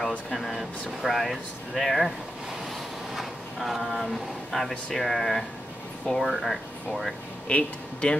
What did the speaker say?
I was kind of surprised there. Obviously our 8 DIMM.